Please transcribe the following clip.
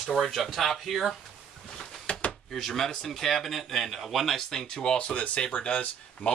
Storage up top here. Here's your medicine cabinet, and one nice thing too also that Saburr does,